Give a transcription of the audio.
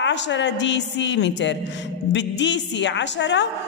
10 ديسيمتر، بالديسي 10.